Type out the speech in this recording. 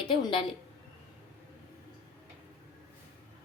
అయితే ఉండాలి.